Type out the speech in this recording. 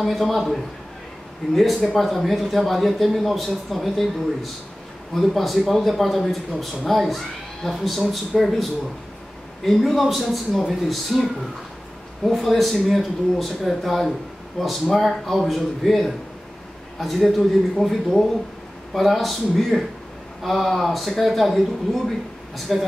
Amador. E nesse departamento eu trabalhei até 1992, quando eu passei para o departamento de profissionais na função de supervisor. Em 1995, com o falecimento do secretário Osmar Alves de Oliveira, a diretoria me convidou para assumir a secretaria do clube, a secretaria.